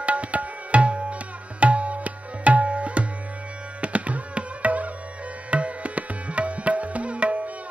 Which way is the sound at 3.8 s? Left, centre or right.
Right.